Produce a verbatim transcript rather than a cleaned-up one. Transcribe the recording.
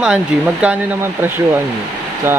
Angie, magkano naman presyuhan niyo sa